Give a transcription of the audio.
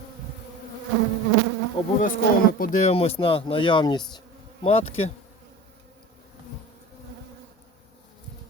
Обов'язково ми подивимось на наявність матки.